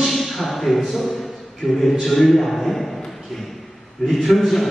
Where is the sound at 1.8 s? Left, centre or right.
Centre.